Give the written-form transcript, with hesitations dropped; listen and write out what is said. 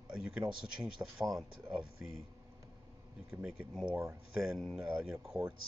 You can also change the font of the, you can make it more thin, you know, quartz.